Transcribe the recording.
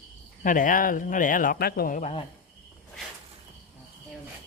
Nó đẻ lọt đất luôn rồi các bạn ơi.